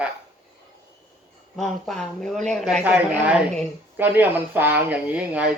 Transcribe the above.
มองฟางไม่รู้เลขอะไร ก็ใช่ไง แต่เขามองเห็น ก็เนี่ยมันฟางอย่างนี้ไง